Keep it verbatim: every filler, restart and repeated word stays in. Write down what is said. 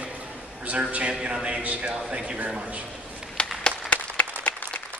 Reserve champion on the aged cow. Thank you very much.